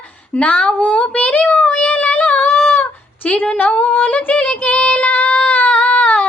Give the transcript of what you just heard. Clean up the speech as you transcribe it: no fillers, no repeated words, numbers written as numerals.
నా ఊపిరి ఊయలలో చిరునవ్వులు చిలికేలా.